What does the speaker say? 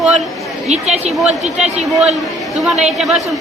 बोल, हिच्याशी बोल, तिच्याशी बोल, तुम्हाला याच्यापासून.